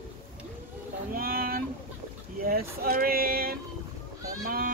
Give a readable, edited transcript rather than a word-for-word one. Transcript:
Come on. Yes, Orin. Come on.